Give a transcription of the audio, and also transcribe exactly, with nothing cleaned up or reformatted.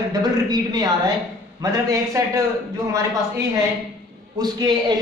Double repeat में आ रहा है, मतलब एक सेट जो हमारे पास ए है उसके।